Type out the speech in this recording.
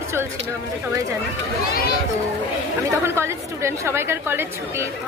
চলছিল, আমরা সবাই জানি। তো আমি তখন কলেজ স্টুডেন্ট, সবাইকার কলেজ ছুটি।